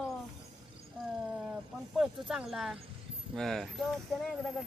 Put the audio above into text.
पण पळतो चांगला. बर. तो त्याने एकदा गट.